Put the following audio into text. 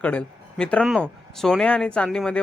कळेल. मित्रांनो, सोने आणि चांदीमध्ये.